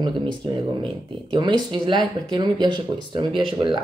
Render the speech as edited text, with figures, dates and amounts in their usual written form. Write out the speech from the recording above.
Uno che mi scrive nei commenti: ti ho messo dislike perché non mi piace questo, non mi piace quell'altro.